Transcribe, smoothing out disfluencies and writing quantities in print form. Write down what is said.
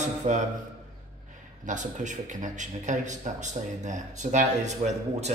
And firm, and that's a push fit connection, okay? So that will stay in there. So that is where the water